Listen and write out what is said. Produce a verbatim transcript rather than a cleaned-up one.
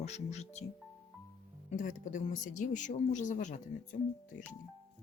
Вашому житті. Давайте подивимося, діви, що вам може заважати на цьому тижні.